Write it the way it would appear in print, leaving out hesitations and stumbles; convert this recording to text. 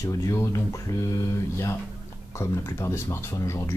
Audio, donc il y a, comme la plupart des smartphones aujourd'hui,